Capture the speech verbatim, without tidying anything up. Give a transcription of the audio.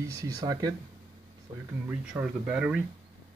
D C socket so you can recharge the battery.